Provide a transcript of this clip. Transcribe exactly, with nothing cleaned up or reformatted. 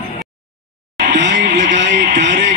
Dive लगाई direct.